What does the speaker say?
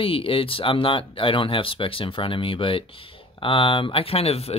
I don't have specs in front of me, but I kind of